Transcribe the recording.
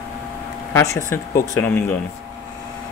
Acho que é cento e pouco, se eu não me engano.